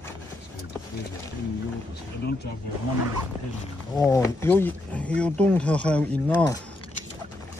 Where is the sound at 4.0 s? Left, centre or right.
Centre.